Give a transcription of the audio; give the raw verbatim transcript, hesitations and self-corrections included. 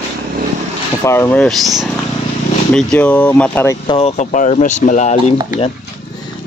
Farmers. Medyo matarik to ka-farmers, malalim yan.